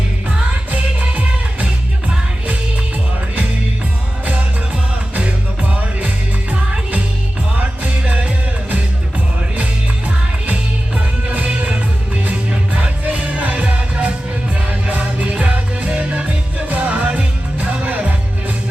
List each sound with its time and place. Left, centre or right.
0.3 s music: right
7.5 s music: right
11.3 s music: right